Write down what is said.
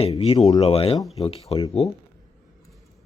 위로 올라와요. 여기 걸고.